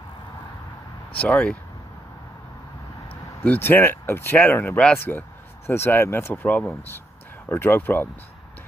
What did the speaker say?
Sorry. The lieutenant of Chatter, Nebraska, says I have mental problems or drug problems.